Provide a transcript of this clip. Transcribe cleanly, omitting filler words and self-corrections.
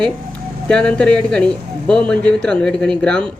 त्यानंतर या ठिकाणी ब म्हणजे मित्रांनो या ठिकाणी ग्राम.